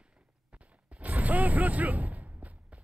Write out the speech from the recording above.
スタープラチナ。